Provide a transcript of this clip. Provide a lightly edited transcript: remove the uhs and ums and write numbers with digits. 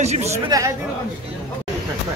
نجيب الجبنة عادي.